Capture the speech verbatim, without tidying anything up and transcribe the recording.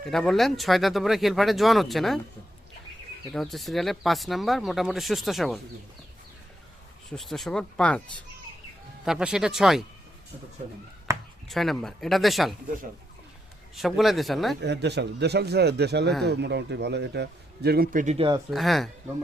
এটা বললেন ছয় দাঁত উপরে খিলফাটে জোয়ান হচ্ছে না? এটা হচ্ছে সিরিয়ালের পাঁচ নাম্বার, মোটামুটি সুস্থ সবল, সুস্থ সবল পাঁচ। তারপর সেটা ছয়, ছয় নাম্বার, এটা দেশাল। দেশাল। সবগুলাই দেশাল না? হ্যাঁ, দেশাল, দেশাল, দেশালে তো মোটামুটি ভালো। এটা যেরকম পেটিটা আছে। হ্যাঁ।